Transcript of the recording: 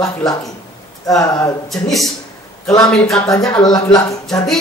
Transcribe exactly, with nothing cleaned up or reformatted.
Laki-laki. Uh, jenis kelamin katanya adalah laki-laki. Jadi